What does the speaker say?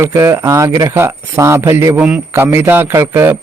ആഗ്രഹ സാഫല്യവും കമിതാക്കൾക്ക്.